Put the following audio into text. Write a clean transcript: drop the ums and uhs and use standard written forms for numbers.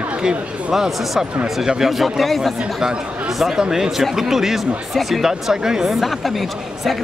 Porque lá, você sabe como é, você já viajou para fora da cidade. Exatamente, é para o turismo. A cidade sai ganhando. Exatamente. Você